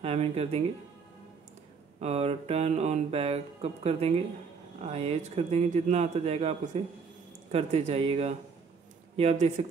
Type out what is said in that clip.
I mean कर देंगे और turn on backup कर देंगे, IH कर देंगे। जितना आता जाएगा आप उसे करते जाइएगा। ये आप देख सकते।